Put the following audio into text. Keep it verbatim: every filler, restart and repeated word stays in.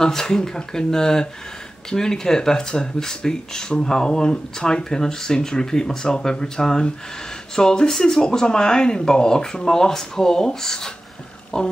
I think I can uh, communicate better with speech somehow. On typing, I just seem to repeat myself every time. So this is what was on my ironing board from my last post on.